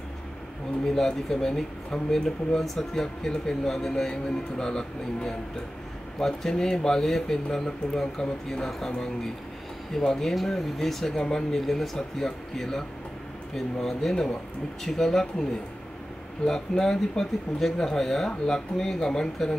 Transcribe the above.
මිල අධික මැණික් හම් වෙන්න පුළුවන් සතියක් කියලා පෙන්වා දෙනවා එවැනි තුලා ලග්න හිමියන්ට. වචනේ බලය පෙන්වන්න පුළුවන්කම තියෙනවා තමන්ගේ. ඒ වගේම විදේශ ගමන් යෙදෙන සතියක් කියලා පෙන්වා දෙනවා. වෘශ්චික ලග්නය. ලග්නාධිපති කුජ ග්‍රහයා ලග්නයේ ගමන් කරන.